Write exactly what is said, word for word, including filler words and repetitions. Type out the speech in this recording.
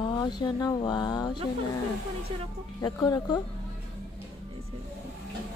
वाह सोना, वाह सोना। रखो, रखो, नीचे रखो। रखो रखो। ऐसे।